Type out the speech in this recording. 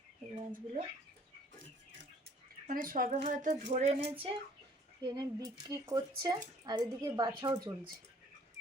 এই মাছগুলো মানে সবে হয়তো ধরে এনেছে, এনে বিক্রি করছে, আর এদিকে বাছাও চলছে।